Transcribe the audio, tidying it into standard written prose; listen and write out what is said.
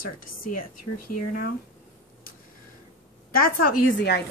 Start to see it through here now. That's how easy I do.